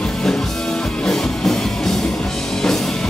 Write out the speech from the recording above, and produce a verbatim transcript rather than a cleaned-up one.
(no speech)